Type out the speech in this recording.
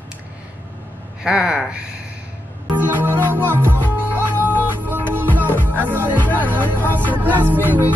Ha. So bless me with.